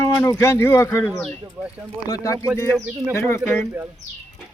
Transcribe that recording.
નુકસાન થયું હોય ખેડૂતોને તો તાકીદે સર્વે કરીને.